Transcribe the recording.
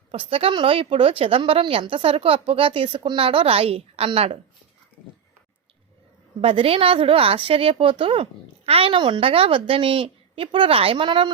పుస్తకంలో ఇప్పుడు చిదంబరం ఎంత సరుకు అప్పుగా తీసుకున్నాడో రాయి అన్నాడు. బద్రీనాథుడు ఆశ్చర్యపోతూ, ఆయన ఉండగా వద్దని ఇప్పుడు రాయమనడం.